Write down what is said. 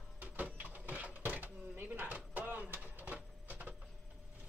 Maybe not. Oh my God.